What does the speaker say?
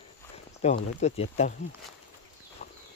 Tôi lấy tôi tiệt tao.